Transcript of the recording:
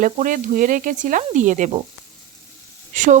করে ধুয়ে রেখেছিলাম দিয়ে দেব।